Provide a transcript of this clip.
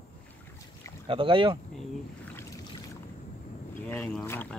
¿A tocayo? Sí. Quieren mamá.